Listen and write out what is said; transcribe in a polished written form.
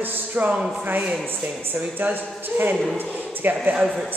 A strong prey instinct, so he does tend to get a bit overexcited.